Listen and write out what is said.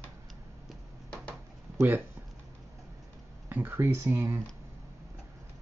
with increasing